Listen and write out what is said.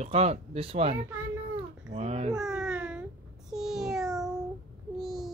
You count this one. Paano? One. 1, 2, 3.